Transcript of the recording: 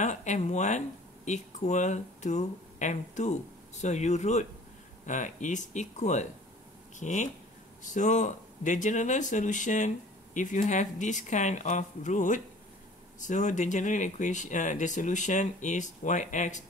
Now M1 equal to M2. So your root is equal. Okay, so the general solution, if you have this kind of root, so the general equation, the solution is yx.